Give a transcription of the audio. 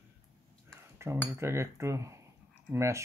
টমেটোটাকে একটু ম্যাশ।